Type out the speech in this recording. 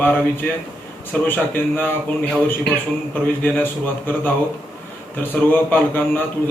12वीचे सर्व शाखेंना आपण ह्या वर्षीपासून प्रवेश देण्यास सुरुवात करत आहोत. तर सर्व पालकांना तुळजापूर.